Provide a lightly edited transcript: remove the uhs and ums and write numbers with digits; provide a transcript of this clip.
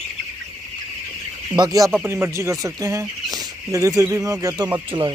बाकी आप अपनी मर्जी कर सकते हैं, लेकिन फिर भी मैं कहता हूँ मत चलाएं।